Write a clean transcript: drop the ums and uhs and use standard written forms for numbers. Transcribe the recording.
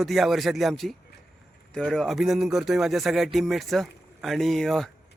होती या वर्षातली आमची. तर अभिनंदन करतोय माझ्या सगळ्या टीममेट्सचं आणि.